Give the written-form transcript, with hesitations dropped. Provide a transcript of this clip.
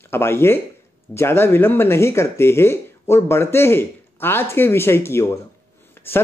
अब आइए ज्यादा विलंब नहीं करते हैं और बढ़ते हैं आज के विषय की ओर।